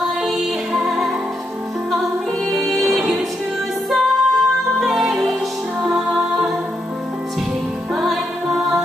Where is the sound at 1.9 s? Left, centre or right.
Centre.